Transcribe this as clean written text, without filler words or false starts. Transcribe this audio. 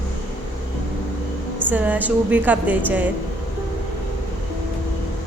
सरळ अशी उभी काप द्यायची आहेत.